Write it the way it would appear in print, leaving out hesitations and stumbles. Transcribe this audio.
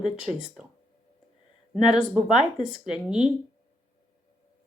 Чисто. Не розбивайте скляні.